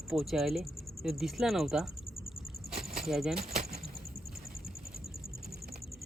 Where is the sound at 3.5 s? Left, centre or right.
Right.